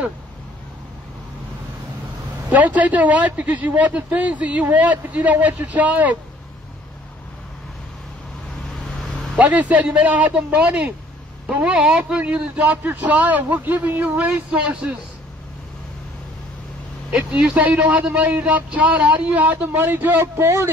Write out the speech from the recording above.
Don't take their life because you want the things that you want, but you don't want your child. Like I said, you may not have the money, but we're offering you to adopt your child. We're giving you resources. If you say you don't have the money to adopt a child, how do you have the money to abort